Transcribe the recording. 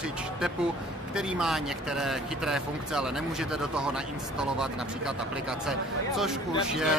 Tepu, který má některé chytré funkce, ale nemůžete do toho nainstalovat například aplikace, což už je